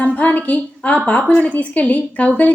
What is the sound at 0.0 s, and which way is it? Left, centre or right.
A woman's voice, left.